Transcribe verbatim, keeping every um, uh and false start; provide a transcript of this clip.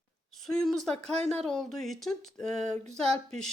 Suyumuz da kaynar olduğu için e, güzel pişti.